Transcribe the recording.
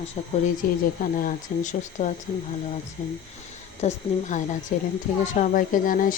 আশা করি যে যেখানে আছেন সুস্থ আছেন, ভালো আছেন। তাসনিম আয়রা চ্যানেল থেকে সবাইকে জানাই।